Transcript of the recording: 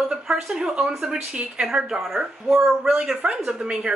The person who owns the boutique and her daughter were really good friends of the main character.